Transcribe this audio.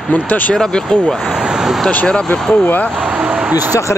منتشرة بقوة، منتشرة بقوة. يستخرج.